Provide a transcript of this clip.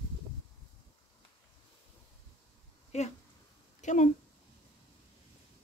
Here, come on.